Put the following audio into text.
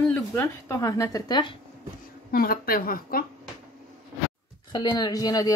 الأولى نحطوها هنا ترتاح ونغطيوها هكا. خلينا العجينة ديال.